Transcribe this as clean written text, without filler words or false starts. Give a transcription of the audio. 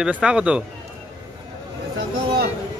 বেচতা কত?